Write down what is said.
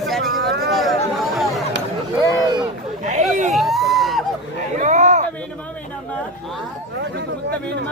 சனிக்கு வருதுடா. வேணுமா வேணாமா? உனக்கு முத்த வேணுமா?